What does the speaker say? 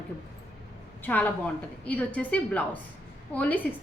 చాలా బాగుంటుంది. ఇది వచ్చేసి బ్లౌజ్. ఓన్లీ 6.